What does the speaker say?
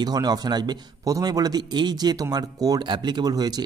এই ধরনের অপশান আসবে। প্রথমেই বলে দিই, এই যে তোমার কোড অ্যাপ্লিকেবল হয়েছে।